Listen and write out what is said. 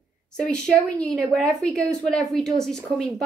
So he's showing you, you know, wherever he goes, whatever he does, he's coming back.